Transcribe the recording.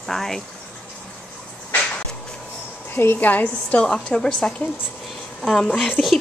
Bye. Hey you guys, it's still October 2nd. I have to keep